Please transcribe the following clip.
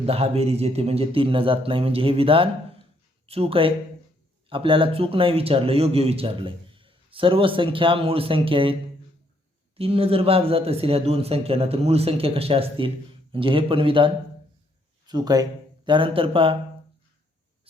10 बेरीज येते, म्हणजे 3 न जात नाही, म्हणजे हे विधान चूक आहे. आपल्याला चूक नाही विचारलं, योग्य विचारलं आहे. सर्व संख्या मूळ संख्या आहेत. 3 न जर भाग जात असेल ह्या दोन संख्यांना, तर मूळ संख्या कशा असतील? म्हणजे हे पण विधान चूक आहे. त्यानंतर पहा.